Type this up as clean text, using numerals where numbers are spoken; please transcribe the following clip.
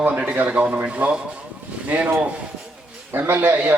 రెడ్డి గారి గవర్నమెంట్లో నేను ఎమ్మెల్యే అయ్యాక.